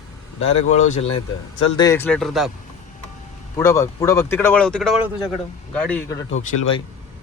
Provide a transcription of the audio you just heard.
Direct वळवशील नाही तर. चल दे एक्सलेटर दाब. पुढं बघ, पुढं बघ, तिकडं वळव, तिकडं वळव तुझ्याकडं गाडी. इकडं ठोकशील बाई.